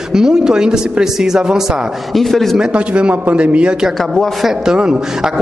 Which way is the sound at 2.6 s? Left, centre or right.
Right.